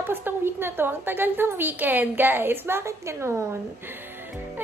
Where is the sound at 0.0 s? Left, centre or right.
Right.